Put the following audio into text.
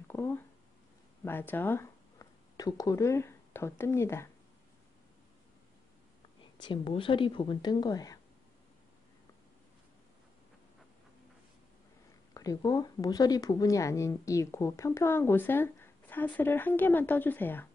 그리고 마저 두 코를 더 뜹니다. 지금 모서리 부분 뜬 거예요. 그리고 모서리 부분이 아닌 이 고 평평한 곳은 사슬을 한 개만 떠주세요.